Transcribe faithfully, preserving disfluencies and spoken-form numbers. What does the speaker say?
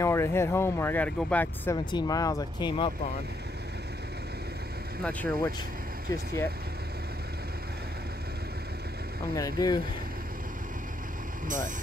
Or to head home, or I gotta go back to seventeen miles I came up on. I'm not sure which just yet I'm gonna do, but.